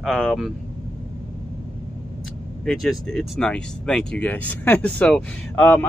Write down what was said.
It's nice. Thank you guys. So,